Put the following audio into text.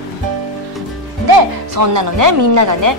で、そんなのね、みんながね。